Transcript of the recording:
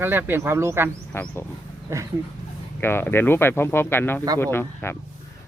ก็แลกเปลี่ยนความรู้กัน ครับผม ก็เดี๋ยวรู้ไปพร้อม ๆ กันเนาะพี่พุทธเนาะครับ